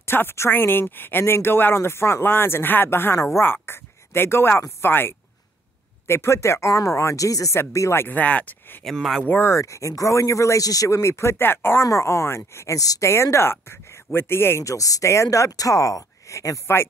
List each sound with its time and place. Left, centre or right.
0.0 s speech: left
7.5 s speech: left
8.1 s speech: left
8.8 s speech: centre
9.4 s speech: left
11.8 s speech: left
13.0 s speech: left
14.6 s speech: left